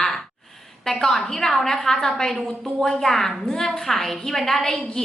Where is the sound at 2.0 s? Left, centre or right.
Centre.